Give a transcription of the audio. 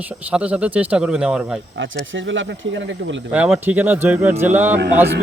সাথে সাথে চেষ্টা করবে নেওয়ার ভাই। আচ্ছা, শেষ বেলা আপনার ঠিকানাটা একটু বলে দেবেন। ভাই আমার ঠিকানা জয়পুরহাট জেলা, 5।